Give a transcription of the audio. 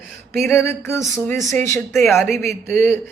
பிறருக்கு சுவிசேஷத்தை அறிவித்து.